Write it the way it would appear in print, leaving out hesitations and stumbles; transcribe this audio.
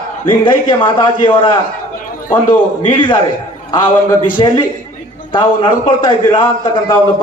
ಲಿಂಗೈಕ್ಯ ಮಾತಾಜಿಯವರ ಒಂದು ನೀಡಿದ್ದಾರೆ. ಆ ಒಂದು ದಿಶೆಯಲ್ಲಿ ತಾವು ನಡೆದುಕೊಳ್ತಾ ಇದ್ದೀರಾ ಅಂತಕ್ಕಂಥ ಒಂದು.